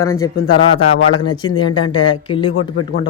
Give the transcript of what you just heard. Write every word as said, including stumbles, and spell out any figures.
అని చెప్పిన తర్వాత వాళ్ళకి నచ్చింది ఏంటంటే కిళ్ళి కొట్టు పెట్టుకుంటే.